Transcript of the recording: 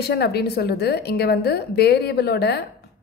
அப்படின்னு சொல்கிறது இங்கே வந்து வேரியபிளோட.